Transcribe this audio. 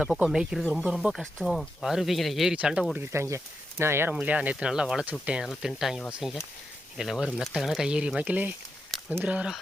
இந்த பக்கம் மேய்க்கிறது ரொம்ப ரொம்ப கஷ்டம். வருவீங்களை ஏறி சண்டை போட்டுக்கிட்டாங்க. நான் ஏற முடியலையா? நேற்று நல்லா வளைச்சி விட்டேன், நல்லா தின்ட்டாங்க பசங்க. இதில் ஒரு மெத்த கணக்காக ஏறி மைக்கிலே வந்துடாரா.